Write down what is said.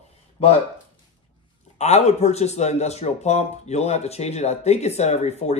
But I would purchase the industrial pump. You only have to change it. I think it's at every 40